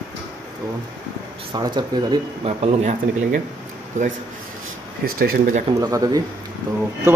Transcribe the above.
तो 4:30 के करीब अपन लोग यहाँ से निकलेंगे। तो गाइस स्टेशन पे जाके मुलाकात होगी। तो।